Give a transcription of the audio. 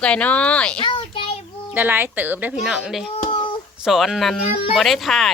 ไก่น้อย ได้หลายเติบได้อพี่น้องเด้ สอนนั้นบ่ได้ถ่าย